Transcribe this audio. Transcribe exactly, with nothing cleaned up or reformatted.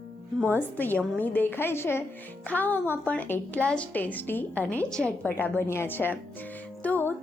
મસ્ત યમ્મી દેખાય છે, ખાવામાં પણ એટલા જ ટેસ્ટી અને ચટપટા બન્યા છે. તો.